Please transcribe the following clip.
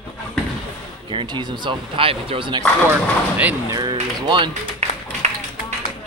Guarantees himself a tie if he throws the next four. And there's one.